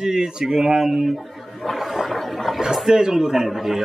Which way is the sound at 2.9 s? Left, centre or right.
Centre.